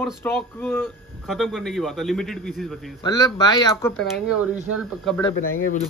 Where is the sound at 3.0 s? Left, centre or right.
Centre.